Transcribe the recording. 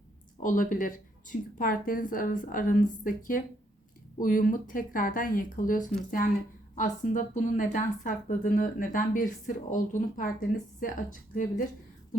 olabilir. Çünkü partneriniz aranızdaki uyumu tekrardan yakalıyorsunuz. Yani aslında bunu neden sakladığını, neden bir sır olduğunu partneriniz size açıklayabilir.